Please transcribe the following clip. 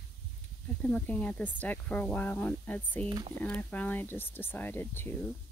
I've been looking at this deck for a while on Etsy, and I finally just decided to